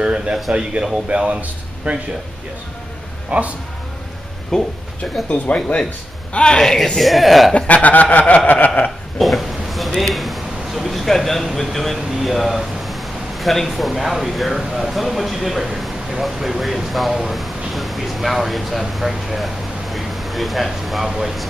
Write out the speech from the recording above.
And that's how you get a whole balanced crankshaft. Yes. Awesome. Cool. Check out those white legs. Nice. Yeah. Cool. So David, we just got done with doing the cutting for Mallory there. Tell them what you did right here. And once we reinstalled or put the piece of Mallory inside the crankshaft, we reattached the valve weights.